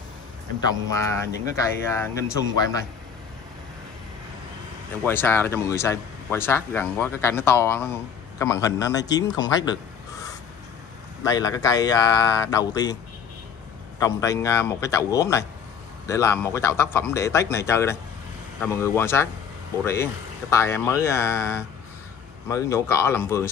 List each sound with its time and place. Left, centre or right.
0.7 s speech: centre
5.0 s speech: centre
11.2 s speech: centre
13.9 s speech: centre